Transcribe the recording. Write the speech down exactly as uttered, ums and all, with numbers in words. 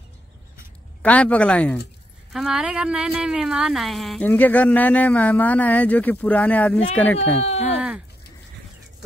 काहे पगलाए हैं? हमारे घर नए नए मेहमान आए हैं। इनके घर नए नए मेहमान आए हैं जो कि पुराने आदमी से कनेक्ट हैं। हाँ।